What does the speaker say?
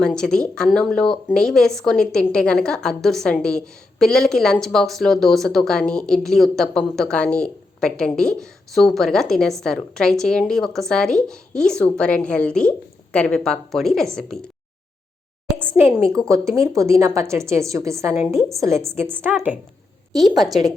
మంచిది. అన్నంలో నెయ్యి వేసుకొని తింటే కనుక అద్దుర్సండి. పిల్లలకి లంచ్ బాక్స్లో దోశతో కానీ ఇడ్లీ ఉత్తప్పంతో కానీ పెట్టండి, సూపర్గా తినేస్తారు. ట్రై చేయండి ఒక్కసారి ఈ super and healthy కరివేపాకు పొడి రెసిపీ. నెక్స్ట్ నేను మీకు కొత్తిమీర పుదీనా పచ్చడి చేసి చూపిస్తానండి. So let's get started. ఈ పచ్చడికి